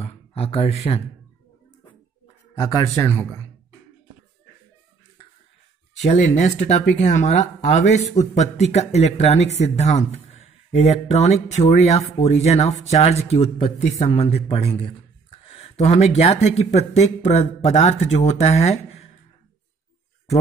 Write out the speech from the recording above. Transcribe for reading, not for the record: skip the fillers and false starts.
आकर्षण होगा। चलिए नेक्स्ट टॉपिक है हमारा आवेश उत्पत्ति का इलेक्ट्रॉनिक सिद्धांत, electronic theory of origin of charge की उत्पत्ति संबंधित पढ़ेंगे। तो हमें ज्ञात है कि प्रत्येक पदार्थ जो होता है।